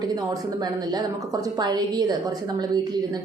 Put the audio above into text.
Oats ഒന്നും വേണമെന്നില്ല. നമുക്ക് കുറച്ച് പഴകിയത്, കുറച്ച് നമ്മൾ വീട്ടിലിരുന്നിട്ട്.